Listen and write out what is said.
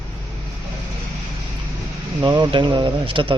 Logout ಹೆಂಗೆ ಆಗದ? ಎಷ್ಟೊತ್ತಾಗ.